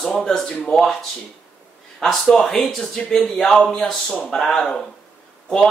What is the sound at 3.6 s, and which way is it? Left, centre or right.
Speech, centre.